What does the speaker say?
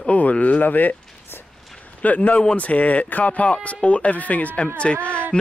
Oh, love it. Look, no one's here. Car parks, everything is empty.